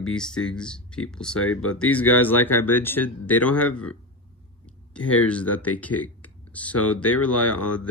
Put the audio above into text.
Bee stings, people say. But these guys, like I mentioned, they don't have hairs that they kick. So they rely on